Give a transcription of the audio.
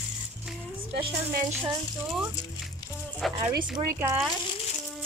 Special mention to Aris Burikat.